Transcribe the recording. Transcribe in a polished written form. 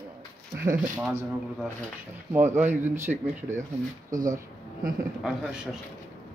Malzeme burada arkadaşlar. Ben yüzünü çekmek şuraya yakın. Kızar. Arkadaşlar.